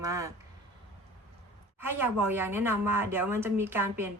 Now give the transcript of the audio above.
มาก ไพ่อยากบอกอยากแนะนำว่าเดี๋ยวมันจะมีการเปลี่ยน